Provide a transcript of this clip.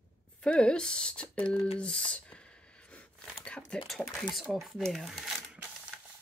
First is cut that top piece off there.